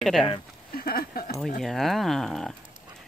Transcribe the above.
Look at him. Oh, yeah.